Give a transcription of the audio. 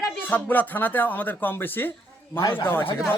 সবগুলা থানাতে আমাদের কম বেশি মানুষ দেওয়া আছে।